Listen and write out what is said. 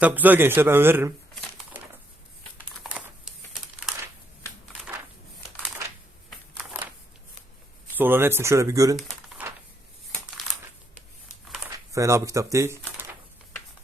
Kitap güzel gençler, ben öneririm. Soruların hepsini şöyle bir görün. Fena bir kitap değil.